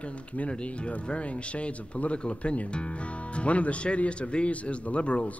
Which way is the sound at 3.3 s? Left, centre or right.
Left.